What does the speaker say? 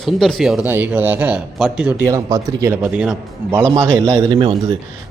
சுந்தர்சி அவர் தான் இயக்கிறதாக பட்டி தொட்டியெல்லாம் பத்திரிக்கையில் பார்த்தீங்கன்னா பலமாக எல்லா இதுலேயுமே வந்தது.